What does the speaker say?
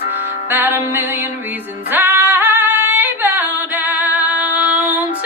About a million reasons I bow down.